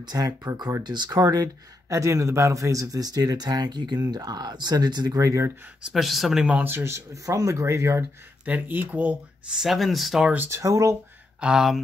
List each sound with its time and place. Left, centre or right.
0.2 s speech: right
5.9 s speech: centre
6.6 s speech: right
8.5 s speech: right
9.5 s speech: centre
10.5 s speech: right
11.4 s speech: centre